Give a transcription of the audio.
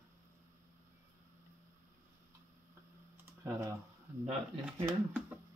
Got a nut in here.